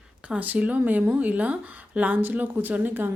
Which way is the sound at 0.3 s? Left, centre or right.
Right.